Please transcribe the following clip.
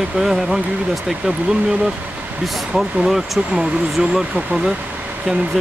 STK'ya herhangi bir destekte bulunmuyorlar. Biz halk olarak çok mağduruz. Yollar kapalı. Kendimize